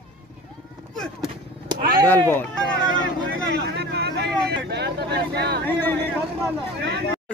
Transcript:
Well ball.